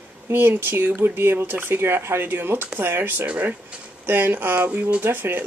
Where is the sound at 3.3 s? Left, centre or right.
Right.